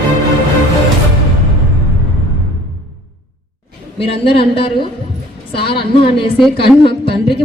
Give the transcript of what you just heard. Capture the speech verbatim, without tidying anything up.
మీరందరూ అంటారు సార్ అన్న అనేసి, కానీ నాకు తండ్రికి.